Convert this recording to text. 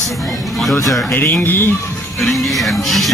Those are eringi. Eringi and.